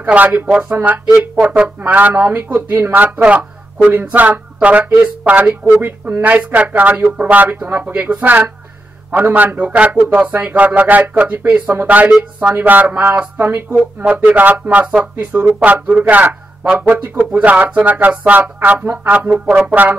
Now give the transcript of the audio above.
लागि वर्षमा एक पटक महानवमीको दिन मात्र खोलिन्छ, तर यस पालि कोभिड-19 का कारण यो प्रभावित हुन पुगेको छ। हनुमान ढोकाको दशैं घर लगायत कतिपय समुदायले शनिबार महाअष्टमीको मध्यरातमा शक्ति स्वरूपा दुर्गा भगवतीको पूजा अर्चनाका साथ आफ्नो आफ्नो परम्परा।